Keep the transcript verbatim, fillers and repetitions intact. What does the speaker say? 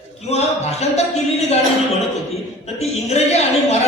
किंवा भाषांतर केलेली गाणी जी म्हणत होती, तर ती इंग्रजी आणि मराठी.